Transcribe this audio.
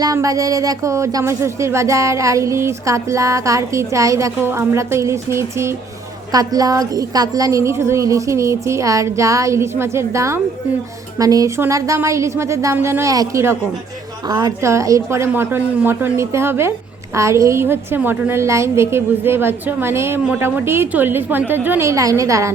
বাজারে দেখো জামাই ষষ্ঠীর বাজার, আর ইলিশ কাতলা কার কি চাই দেখো। আমরা তো ইলিশ নিয়েছি, কাতলা কাতলা নিইনি, শুধু ইলিশই নিয়েছি। আর যা ইলিশ মাছের দাম, মানে সোনার দাম আর ইলিশ মাছের দাম যেন একই রকম। আর এরপরে মটন মটন নিতে হবে। আর এই হচ্ছে মটনের লাইন, দেখে বুঝতেই পারছো, মানে মোটামুটি 40-50 জন এই লাইনে দাঁড়ানো।